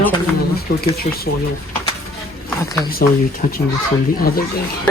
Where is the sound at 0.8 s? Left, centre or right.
Left.